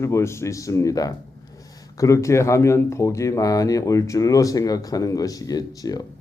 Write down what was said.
볼 수 있습니다. 그렇게 하면 복이 많이 올 줄로 생각하는 것이겠지요.